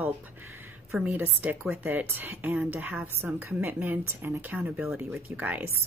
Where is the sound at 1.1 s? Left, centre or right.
Right.